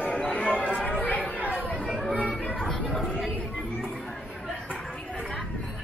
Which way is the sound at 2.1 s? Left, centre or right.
Left.